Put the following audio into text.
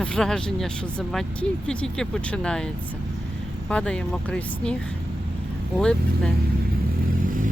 Враження, що зима тільки-тільки починається. Падає мокрий сніг, липне.